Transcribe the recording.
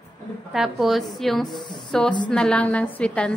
Tapos, yung sauce na lang ng sweet and